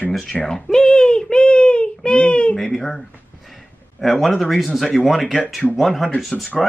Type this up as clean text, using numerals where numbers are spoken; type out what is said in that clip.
This channel. Me, me, me. Maybe her. One of the reasons that you want to get to 100 subscribers.